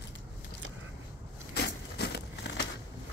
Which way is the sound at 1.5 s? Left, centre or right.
Left.